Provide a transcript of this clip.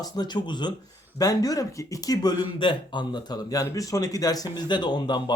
Aslında çok uzun. Ben diyorum ki iki bölümde anlatalım. Yani bir sonraki dersimizde de ondan